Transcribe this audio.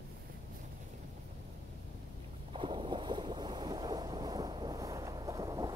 (no speech)